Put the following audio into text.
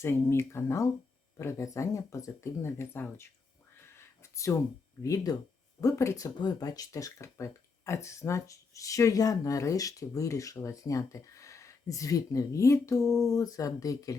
Це мій канал про в'язання "Позитивна в'язалочка". В цьому відео ви перед собою бачите шкарпетки, а це значить, що я нарешті вирішила зняти звітне відео за декілька.